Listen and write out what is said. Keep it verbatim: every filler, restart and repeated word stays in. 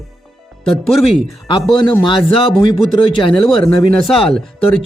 तत्पूर्वी आपण माझा भूमिपुत्र चॅनलवर नवीन असाल तर.